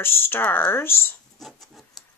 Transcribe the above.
Stars.